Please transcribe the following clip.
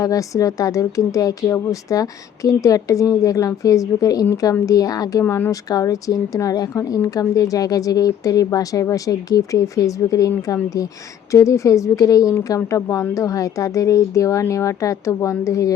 লাগাচ্ছিল, তাদের কিন্তু একই অবস্থা। কিন্তু একটা জিনিস দেখলাম, ফেসবুকের ইনকাম দিয়ে আগে মানুষ কাউরে চিনত না, আর এখন ইনকাম দিয়ে জায়গায় জায়গায় ইফতারি, বাসায় বাসায় গিফট এই ফেসবুকের ইনকাম দিয়ে। যদি ফেসবুকের এই ইনকামটা বন্ধ হয়, তাদের এই দেওয়া নেওয়াটা তো বন্ধ হয়ে যাবে।